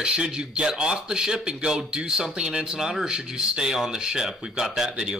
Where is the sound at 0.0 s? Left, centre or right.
Right.